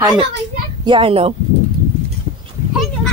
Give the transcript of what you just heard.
Yeah, I know.